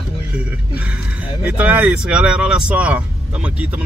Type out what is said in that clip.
Então é isso, galera, olha só. Tamo aqui, tamo